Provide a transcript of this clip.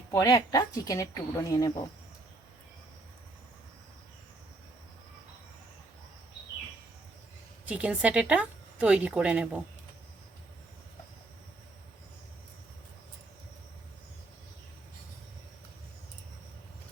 পরে একটা চিকেনের টুকরো নিয়ে নেব। চিকেন স্যাটেটা তৈরি করে নেব।